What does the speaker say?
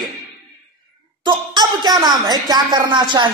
तो अब क्या नाम है, क्या करना चाहिए?